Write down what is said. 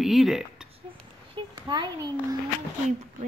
Eat it. She's hiding.